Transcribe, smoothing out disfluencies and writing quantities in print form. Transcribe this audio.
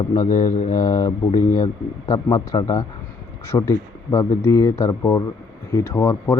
আপনাদের বোর্ডিংয়ের তাপমাত্রাটা সঠিকভাবে দিয়ে তারপর হিট হওয়ার পরে।